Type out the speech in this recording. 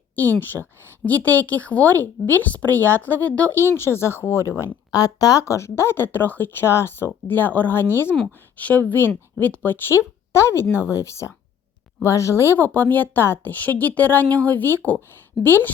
Інших. Діти, які хворі, більш сприятливі до інших захворювань. А також дайте трохи часу для організму, щоб він відпочив та відновився. Важливо пам'ятати, що діти раннього віку більш